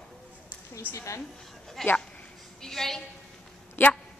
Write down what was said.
Can you see Ben? Okay. Yeah. You ready? Yeah.